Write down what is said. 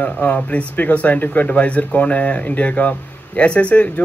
Principal scientific adviser कौन है India का, ऐसे ऐसे जो।